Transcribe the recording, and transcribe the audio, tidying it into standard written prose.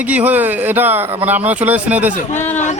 কি হয়ে এটা মানে আপনারা চলে এসেছেন এদেশে? হ্যাঁ।